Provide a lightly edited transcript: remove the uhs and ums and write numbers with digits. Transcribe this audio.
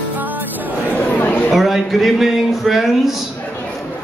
All right, good evening, friends.